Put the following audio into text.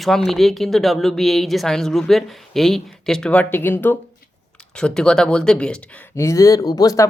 সব মিলিয়ে কিন্তু WBHA science গ্রুপের এই টেস্ট পেপারটি কিন্তু সত্যি কথা বলতে বেস্ট। নিজেদের উপস্থাপন।